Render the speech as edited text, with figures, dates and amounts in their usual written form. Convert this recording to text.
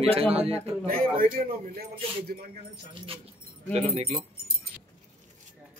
चलो निकलो।